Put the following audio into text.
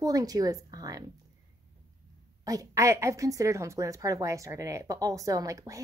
Cool thing too is, like I've considered homeschooling. That's part of why I started it. But also I'm like, well,